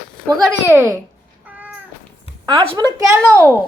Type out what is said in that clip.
পোকারে আসবে না কেন?